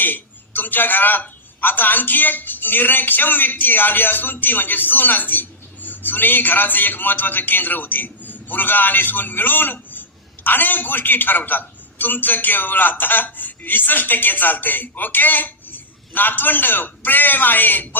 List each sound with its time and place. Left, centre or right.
0.0 s a woman's voice: left